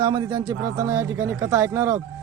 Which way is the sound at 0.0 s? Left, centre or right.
Centre.